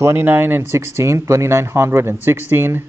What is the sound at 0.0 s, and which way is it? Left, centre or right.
Speech, right.